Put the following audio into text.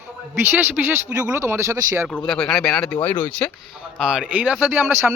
বিশেষ বিশেষ পুজোগুলো তোমাদের সাথে শেয়ার করবো। দেখো এখানে ব্যানার দেওয়াই রয়েছে। আর এই রাস্তা দিয়ে আমরা সামনে।